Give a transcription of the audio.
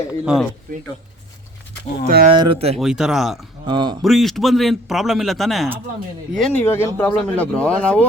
Paint ಹೋಗ್ತಾ ಇರುತ್ತೆ. ಓ, ಈ ಥರ. ಬ್ರೋ, ಇಷ್ಟು ಬಂದ್ರೆ ಏನು ಪ್ರಾಬ್ಲಮ್ ಇಲ್ಲ ತಾನೇ? ಏನು ಇವಾಗ ಏನು ಪ್ರಾಬ್ಲಮ್ ಇಲ್ಲ ಬ್ರೋ, ನಾವು.